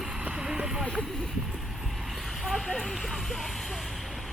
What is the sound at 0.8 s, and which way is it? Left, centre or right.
Speech, centre.